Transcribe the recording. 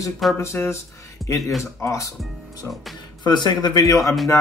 Purposes, it is awesome. So for the sake of the video, I'm not